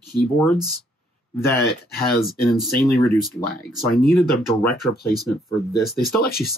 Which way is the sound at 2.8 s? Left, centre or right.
Left.